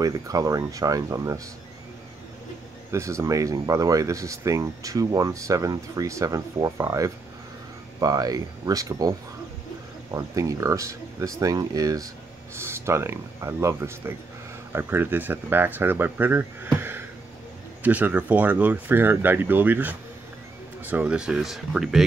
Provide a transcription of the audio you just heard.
Way the coloring shines on this. This is amazing. By the way, this is thing 2173745 by Riskable on Thingiverse. This thing is stunning. I love this thing. I printed this at the back side of my printer, just under 400 millimeters, 390 millimeters. So this is pretty big.